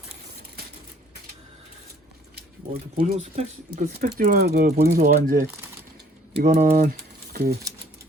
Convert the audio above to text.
뭐 이렇게 보증 스펙, 그 스펙 지원 그 보증서와 이제 이거는 그.